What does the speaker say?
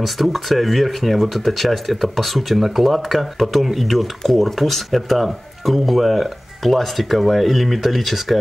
Конструкция, верхняя вот эта часть, это по сути накладка, потом идет корпус, это круглая пластиковая или металлическая